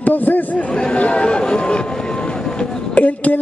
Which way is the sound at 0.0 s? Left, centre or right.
Left.